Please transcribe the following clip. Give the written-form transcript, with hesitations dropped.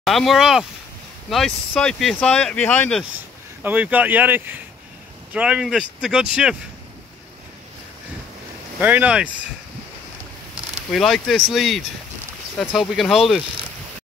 And we're off. Nice sight behind us. And we've got Yannick driving the good ship. Very nice. We like this lead. Let's hope we can hold it.